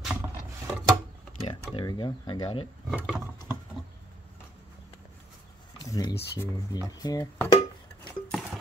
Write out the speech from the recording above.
Yeah, there we go. I got it. And the ECU will be in here.